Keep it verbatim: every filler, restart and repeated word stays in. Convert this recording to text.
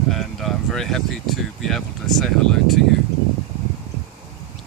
And I'm very happy to be able to say hello to you.